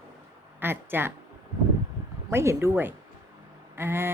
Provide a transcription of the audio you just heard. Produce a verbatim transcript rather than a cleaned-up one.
อาจจะ ไม่เห็นด้วย อ่า